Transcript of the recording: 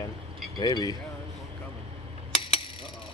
Maybe. Yeah, there's one coming. Uh-oh.